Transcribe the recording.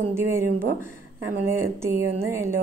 പൊന്തി വരുമ്പോൾ നമ്മൾ തീയൊന്ന് ലോ